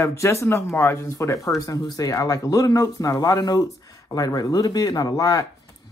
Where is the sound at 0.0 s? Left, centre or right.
Left.